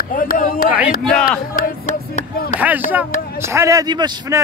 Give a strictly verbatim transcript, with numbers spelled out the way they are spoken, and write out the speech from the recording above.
عيدنا الحاجة، شحال هادي ما شفنا.